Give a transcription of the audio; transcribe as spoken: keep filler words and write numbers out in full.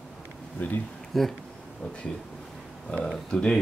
Ready? Yeah. Okay. Uh, today.